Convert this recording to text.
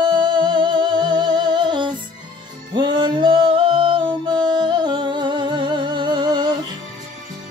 Paloma.